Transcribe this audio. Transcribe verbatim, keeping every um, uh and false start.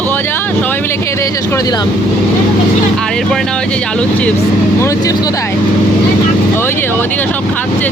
গজা সবাই মিলে খেয়ে দিয়ে শেষ করে দিলাম। আর এরপরে নেওয়া হয়েছে যে আলুর চিপস। মনুর চিপস কোথায়? ওই যে ওদিকে সব খাচ্ছে।